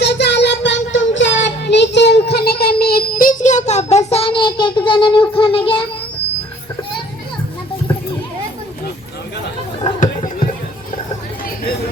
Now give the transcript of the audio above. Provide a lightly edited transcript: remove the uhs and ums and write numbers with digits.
झालं, पण तुमच्या वाटणीचे उखाणे काय मी एकटीच घेऊ का? बसा आणि एक एक जणांनी उखाणे घ्या.